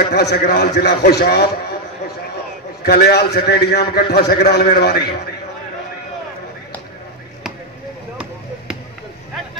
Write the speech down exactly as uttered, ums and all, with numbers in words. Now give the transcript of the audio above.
कट्ठा सगराल जिला खुशाब, कलियाल स्टेडियम कट्ठा सगराल, मेहरबानी।